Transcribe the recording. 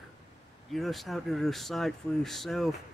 You just have to decide for yourself.